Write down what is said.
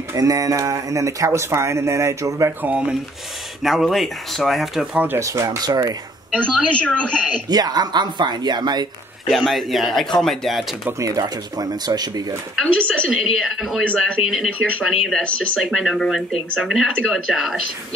And then the cat was fine, and then I drove her back home, and now we're late, so I have to apologize for that. I'm sorry. As long as you're okay. Yeah, I'm fine. Yeah, I called my dad to book me a doctor's appointment, so I should be good. I'm just such an idiot. I'm always laughing, and if you're funny, that's just like my number one thing. So I'm going to have to go with Josh.